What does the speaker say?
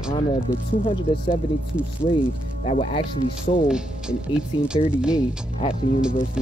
Honor of the 272 slaves that were actually sold in 1838 at the University.